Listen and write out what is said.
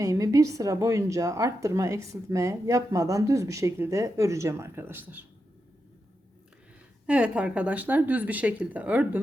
Bir sıra boyunca arttırma eksiltme yapmadan düz bir şekilde öreceğim arkadaşlar. Evet arkadaşlar, düz bir şekilde ördüm.